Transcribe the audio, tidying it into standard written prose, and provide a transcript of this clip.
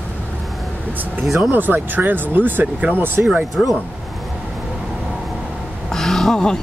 He's almost like translucent. You can almost see right through him. Oh,